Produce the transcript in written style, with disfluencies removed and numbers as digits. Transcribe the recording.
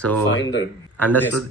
So understood.